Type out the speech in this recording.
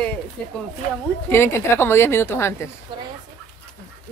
Se confía mucho. Tienen que entrar como 10 minutos antes.